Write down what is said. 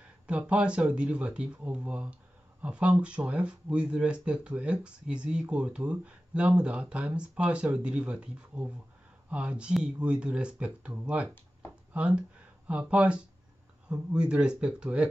The partial derivative of a function f with respect to x is equal to lambda times partial derivative of g with respect to y, and with respect to x.